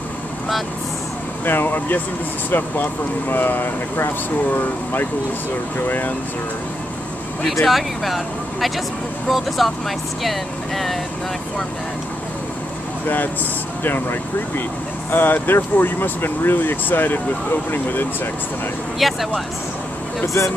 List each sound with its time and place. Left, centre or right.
1.4 s speech: left
7.6 s speech: centre
15.0 s speech: left
18.9 s speech: centre